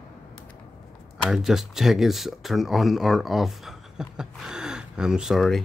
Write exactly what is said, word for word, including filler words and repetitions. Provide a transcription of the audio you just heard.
I just check it's turned on or off. I'm sorry.